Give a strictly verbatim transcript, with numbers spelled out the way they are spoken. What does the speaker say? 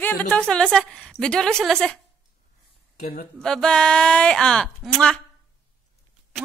ꯇꯧꯁꯜꯂꯁꯦ, ꯚꯤꯗꯤꯑꯣ ꯂꯣꯏꯁꯤꯜꯂꯁꯦ꯫ ꯀꯩꯅꯣ? Bye bye. Ah, mwah.